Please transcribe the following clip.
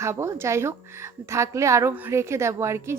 খাবো। যাই হোক, থাকলে আরও রেখে দেবো আর কি।